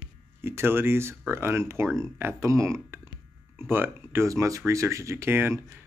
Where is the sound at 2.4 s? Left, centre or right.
Right.